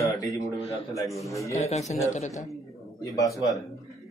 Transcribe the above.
DG mode में डालते हैं, लाइन मोड में। ये कनेक्शन जाता रहता है। ये बासवार है।